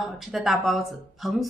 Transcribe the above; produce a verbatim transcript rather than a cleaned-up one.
好吃的大包子，蓬。